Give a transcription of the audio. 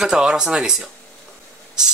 姿を現さないですよ。